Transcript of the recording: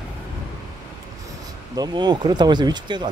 너무 그렇다고 해서 위축돼도 안.